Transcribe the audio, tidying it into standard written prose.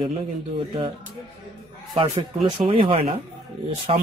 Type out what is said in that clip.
জন্য, কিন্তু এটা পারফেক্ট কোনো সময়ই হয় না।